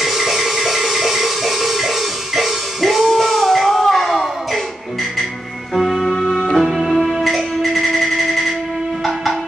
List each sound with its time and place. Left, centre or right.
0.0 s music: centre
5.8 s music: centre
6.0 s music: centre
6.5 s music: centre